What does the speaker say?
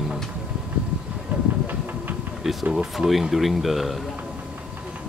It's overflowing during the